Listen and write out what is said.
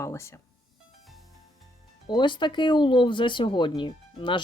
Ось такий улов за сьогодні. На